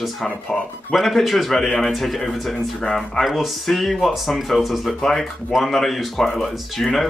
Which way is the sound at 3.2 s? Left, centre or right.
Centre.